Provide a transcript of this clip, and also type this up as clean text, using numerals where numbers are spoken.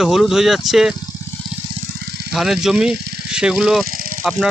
হলুদ হয়ে যাচ্ছে ধানের জমি, সেগুলো আপনারা।